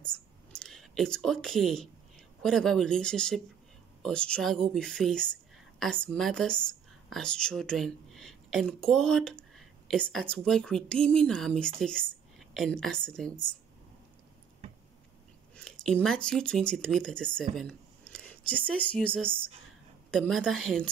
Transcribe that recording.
It's okay, whatever relationship or struggle we face as mothers, as children, and God is at work redeeming our mistakes and accidents. In Matthew 23:37, Jesus uses the mother hen.